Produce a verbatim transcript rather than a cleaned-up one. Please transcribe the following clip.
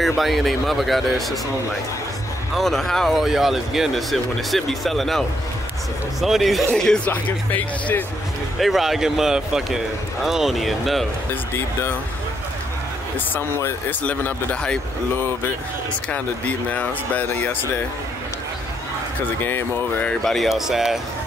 Everybody and their mother got that shit, so I'm like, I don't know how all y'all is getting this shit when the shit be selling out. So some of these niggas rocking fake shit. They rocking motherfucking, I don't even know. It's deep though. It's somewhat, it's living up to the hype a little bit. It's kind of deep now. It's better than yesterday. Cause the game over, everybody outside.